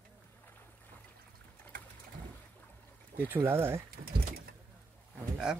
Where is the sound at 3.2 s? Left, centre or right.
Right.